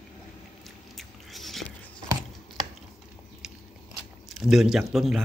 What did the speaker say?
เดินจากต้นรัก